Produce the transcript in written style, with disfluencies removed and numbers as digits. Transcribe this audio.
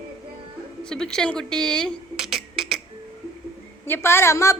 சுபிக்ஷன் குட்டி, இங்கே பாரு, அம்மா.